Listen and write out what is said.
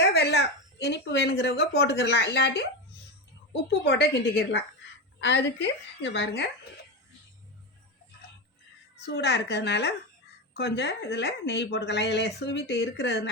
வெல்லம் இனிப்பு வேணுங்கிறவங்க போட்டுக்கிறலாம், இல்லாட்டி உப்பு போட்டே கிண்டிக்கிடலாம். அதுக்கு இங்கே பாருங்கள், சூடாக இருக்கிறதுனால கொஞ்சம் இதில் நெய் போட்டுக்கலாம். இதில் ஸ்வீட்டு இருக்கிறதுனால.